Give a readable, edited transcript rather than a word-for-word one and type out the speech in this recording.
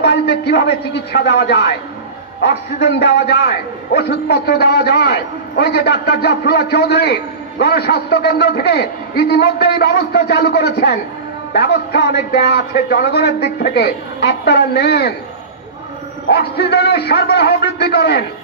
বাড়িতে কিভাবে চিকিৎসা দেওয়া যায়, অক্সিজেন দেওয়া যায়, ওষুধপত্র দেওয়া যায়। ওই যে ডাক্তার জাফরুল্লাহ চৌধুরী গণস্বাস্থ্য কেন্দ্র থেকে ইতিমধ্যে এই ব্যবস্থা চালু করেছেন। ব্যবস্থা অনেক দেয়া আছে জনগণের দিক থেকে, আপনারা নেন, অক্সিজেনের সরবরাহ বৃদ্ধি করেন।